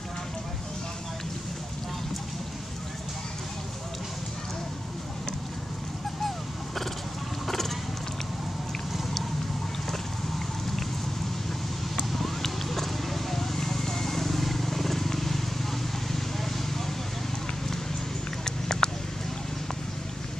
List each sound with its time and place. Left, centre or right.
6.2 s a sound: centre
7.4 s vehicle: centre
12.1 s clip-clop: centre
18.4 s clip-clop: left